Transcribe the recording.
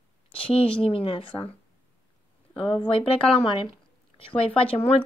5 dimineața. Voi pleca la mare și voi face mult.